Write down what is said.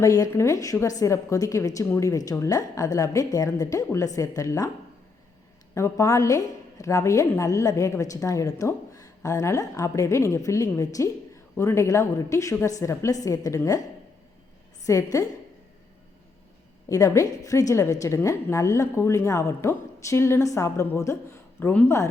நம்ம ஏற்கனவே sugar syrup கொதிக்க வச்சு மூடி வச்சோம்ல, அதில் அப்படியே திறந்துட்டு உள்ளே சேர்த்துடலாம். நம்ம பால்லே ரவையை நல்லா வேக வச்சு தான் எடுத்தோம். அதனால் அப்படியே நீங்கள் ஃபில்லிங் வச்சு உருண்டைகளாக உருட்டி சுகர் சிரப்பில் சேர்த்துடுங்க. சேர்த்து இதை அப்படியே ஃப்ரிட்ஜில் வச்சுடுங்க. நல்லா கூலிங்காக ஆகட்டும். சில்லுன்னு சாப்பிடும்போது ரொம்ப.